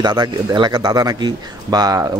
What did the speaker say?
দাদা এলাকার দাদা নাকি বা।